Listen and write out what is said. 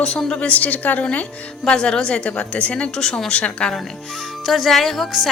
প্রচণ্ড বৃষ্টির কারণে বাজারও যাইতে পারতেছি না, একটু সমস্যার কারণে। তো যাই হোক,